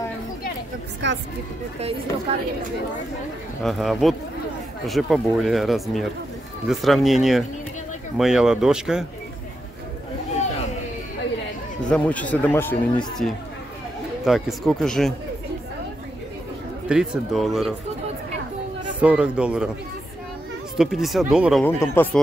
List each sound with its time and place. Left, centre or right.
1.0 s speech: right
3.6 s speech: centre
11.9 s speech: centre
16.8 s speech: centre
18.9 s speech: centre
20.7 s speech: centre
21.6 s speech: centre